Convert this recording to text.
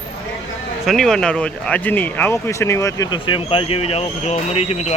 શનિવારના રોજ. આજની આવક વિશેની વાત કરીએ તો સેમ કાલ જેવી જ આવક જોવા મળી છે મિત્રો.